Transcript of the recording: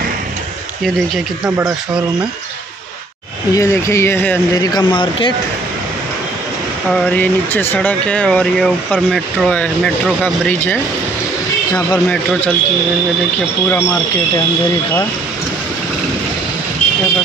ये देखिए कितना बड़ा शोरूम है। ये देखिए ये है अंधेरी का मार्केट और ये नीचे सड़क है और ये ऊपर मेट्रो है, मेट्रो का ब्रिज है जहाँ पर मेट्रो चलती है। ये देखिए पूरा मार्केट है अंधेरी का।